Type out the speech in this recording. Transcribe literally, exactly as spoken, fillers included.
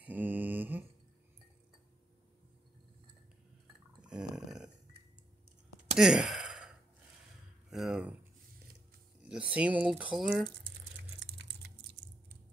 Mm-hmm. Uh, there. Uh, the same old color.